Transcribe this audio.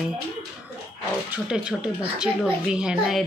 और छोटे छोटे बच्चे लोग भी हैं ना।